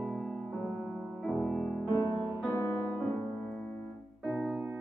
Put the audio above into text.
(no speech)